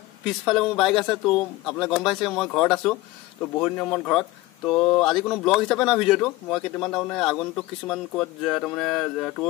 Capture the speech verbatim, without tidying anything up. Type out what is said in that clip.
পিছফালে মোৰ বাইক আছে। তো আপোনালোকে গম পাইছে মই ঘৰত আছোঁ। তো বহুত দিনৰ মূৰত ঘৰত। তো আজি কোনো ব্লগ হিচাপে নহয় ভিডিঅ'টো, মই কেইটামান তাৰমানে আগন্তুক কিছুমান ক'ৰবাত তাৰমানে টুৰ।